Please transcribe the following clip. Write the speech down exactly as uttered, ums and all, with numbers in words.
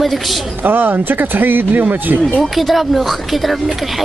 هذاك الشيء. آه انت كتحيد لهم هادشي. وكيضربني، واخا كيضربني كنحيد.